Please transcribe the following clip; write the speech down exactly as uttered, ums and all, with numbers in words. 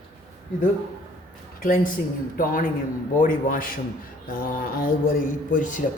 ഇത് ക്ലെൻസിങ്ങും ടോണിങ്ങും ബോഡി വാഷും അതുപോലെ ഈ പൊരിച്ചില.